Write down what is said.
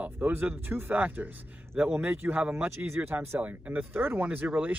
Those are the two factors that will make you have a much easier time selling. And the third one is your relationship.